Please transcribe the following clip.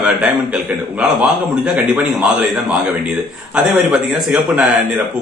Diamond கல்கண்டு. உங்களால வாங்க முடிஞ்சா கண்டிப்பா நீங்க மாதுளை தான் வாங்க வேண்டியது. அதே மாதிரி பாத்தீங்கன்னா சிகப்பு நிற பூ.